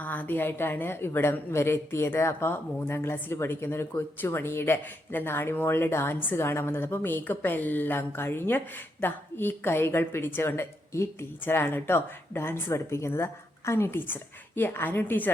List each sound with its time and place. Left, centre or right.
0.0 s a woman's voice: left